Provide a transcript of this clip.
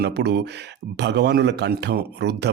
ఉన్నప్పుడు భగవానుల కంఠం రుద్ధ.